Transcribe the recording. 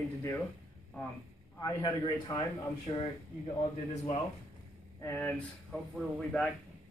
To do. I had a great time. I'm sure you all did as well. And hopefully we'll be back.